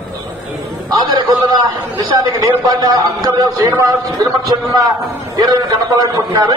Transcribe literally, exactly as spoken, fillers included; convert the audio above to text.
ಆದರೆ ಕೊಲ್ಲದ ನಿಶಾನಿಗೆ ನೀರ್ಪಾಣ್ಯ ಅಕ್ಕರ ಶ್ರೀನಿವಾಸ್ ಬಿರ್ಮಕ್ಷನ್ನ ಏರು ಗಣಪಲ ಕೊಟ್ಟಿದ್ದಾರೆ.